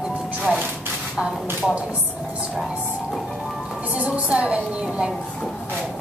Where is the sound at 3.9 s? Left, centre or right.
Right.